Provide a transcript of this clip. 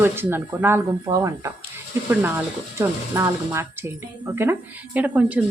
వచ్చిందనుకో 4.25 అంటాం. ఇప్పుడు 4 చూడండి, 4 మార్క్ చేయండి. ఓకేనా? ఇక్కడ కొంచెం.